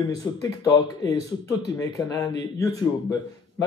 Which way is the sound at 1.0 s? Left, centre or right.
Right.